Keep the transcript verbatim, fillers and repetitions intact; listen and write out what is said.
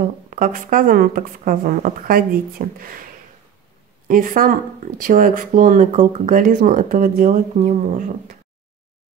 Как сказано, так сказано, отходите. И сам человек, склонный к алкоголизму, этого делать не может.